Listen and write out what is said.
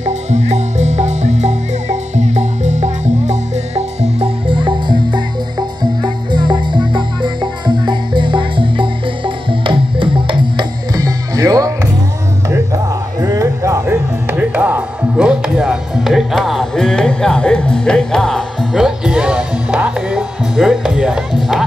Yo. E A E A E E A O I A E A E A E E A O I A A E O I A.